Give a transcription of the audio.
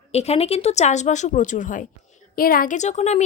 এখানে কিন্তু চাষবাসও প্রচুর হয়। এর আগে যখন আমি